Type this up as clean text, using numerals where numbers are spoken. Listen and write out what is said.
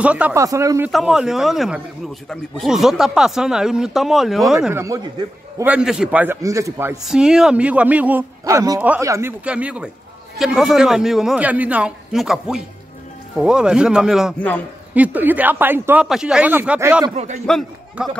Os outros tá passando aí, o menino tá molhando, irmão. Os outros tá passando aí, o menino tá molhando, irmão. Pelo amor de Deus. O velho me deixa em paz, me deixa em paz. Sim, amigo, amigo. Amigo, que amigo, velho? Que amigo você é meu amigo, não? Que amigo, não. Nunca fui. Pô, velho, você não é meu amigo, não? Não. Então, a partir de agora vai ficar pior. Mano,